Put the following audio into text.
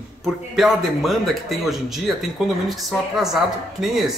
Pela demanda que tem hoje em dia, tem condomínios que são atrasados, que nem esse.